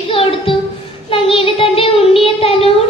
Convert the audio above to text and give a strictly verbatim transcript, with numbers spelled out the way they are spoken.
കൊടുത്തു. നങ്ങേലി തന്റെ ഉണ്ണിയെ തലോടി.